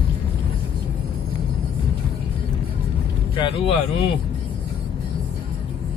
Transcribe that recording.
Caruaru.